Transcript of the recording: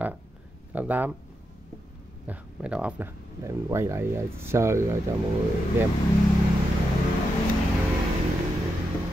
Đó, 88. Mấy đầu ốc nè, để mình quay lại sơ cho mọi người xem.